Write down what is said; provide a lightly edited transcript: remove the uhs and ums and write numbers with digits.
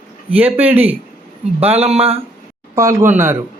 APD Balamma పాల్గొన్నారు.